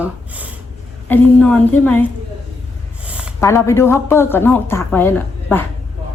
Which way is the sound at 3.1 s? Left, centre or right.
Centre.